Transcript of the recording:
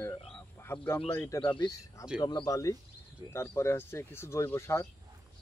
Half গামলা এটা rubbish, half গামলা বালি, তারপরে হচ্ছে কিছু জৈব সার।